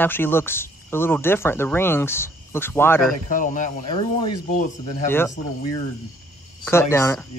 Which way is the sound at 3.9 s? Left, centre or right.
Centre.